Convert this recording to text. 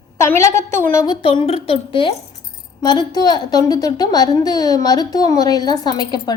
தமிழகத்து உணவு தொன்று தொட்டு மருத்துவ முறையில் தான் சமைக்கப்படும்.